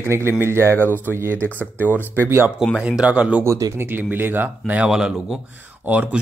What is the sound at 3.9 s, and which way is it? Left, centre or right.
Speech, right.